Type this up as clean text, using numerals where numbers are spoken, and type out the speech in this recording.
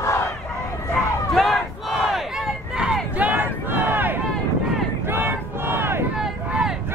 George Floyd! George Floyd! George Floyd!